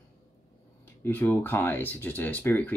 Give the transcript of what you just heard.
Usual Kai is just a spirit.